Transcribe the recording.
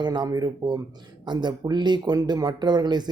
நாம் இருப்போம். அந்த புள்ளி கொண்டு மற்றவர்களை.